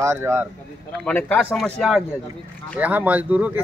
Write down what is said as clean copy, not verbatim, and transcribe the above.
जोहार जोहार। माने का समस्या आ गया जी? यहाँ मजदूरों की।